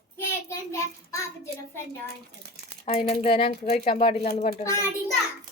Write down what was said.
Cake എന്റെ പാപ്പച്ചിയുടെ front വാങ്ങിച്ചത്. അതിനെന്താ, ഞങ്ങക്ക് കഴിക്കാൻ പാടില്ല എന്ന് പറഞ്ഞിട്ടുണ്ട്. പാടില്ല.